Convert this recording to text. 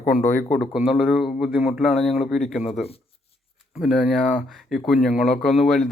കൊണ്ടുപോയി കൊടുക്കുന്നുള്ളൊരു ബുദ്ധിമുട്ടിലാണ് ഞങ്ങളിപ്പോൾ ഇരിക്കുന്നത്. പിന്നെ ഞാൻ ഈ കുഞ്ഞുങ്ങളൊക്കെ ഒന്ന് വലുതാ.